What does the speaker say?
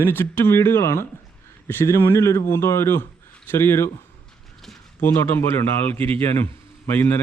ഇതിന് ചുറ്റും വീടുകളാണ്. പക്ഷെ ഇതിന് മുന്നിലൊരു ഒരു ചെറിയൊരു പൂന്തോട്ടം പോലെയുണ്ട്, ആൾക്ക് ഇരിക്കാനും വൈകുന്നേരം.